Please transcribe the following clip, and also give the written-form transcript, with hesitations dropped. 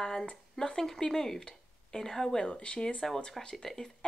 And nothing can be moved in her will. She is so autocratic that if